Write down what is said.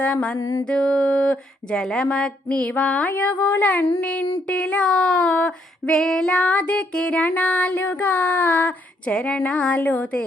మందు జలమగ్ని వాయువులన్నింటిలో వేలాది కిరణాలుగా చరణాలు.